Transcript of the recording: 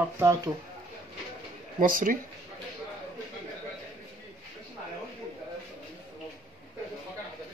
بتاعته مصري.